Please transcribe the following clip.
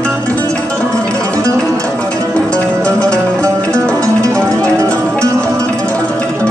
(no speech)